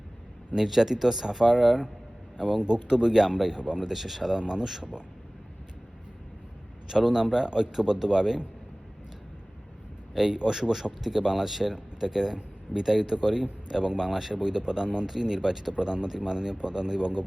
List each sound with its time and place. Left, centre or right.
0.5 s a man's voice: centre
3.6 s a man's voice: right
3.9 s speech: centre
4.4 s a man's voice: right
6.8 s a man's voice: centre
10.2 s a man's voice: right
10.5 s a man's voice: centre